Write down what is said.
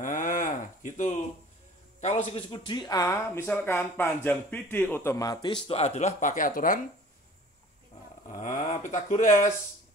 Nah, gitu. Kalau siku-siku di A, misalkan panjang BD otomatis itu adalah pakai aturan Pythagoras.